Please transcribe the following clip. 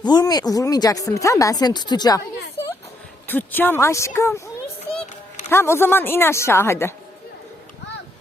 Vurmayacaksın bir tane, ben seni tutacağım. Tutacağım aşkım. Tamam, o zaman in aşağı hadi.